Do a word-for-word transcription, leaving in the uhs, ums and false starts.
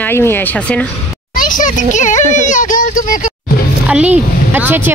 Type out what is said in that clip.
आई हुई है आयशा से ना। अली अच्छे अच्छे।